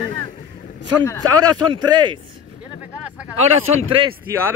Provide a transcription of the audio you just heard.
Ahora son tres. Ahora son tres, tío. A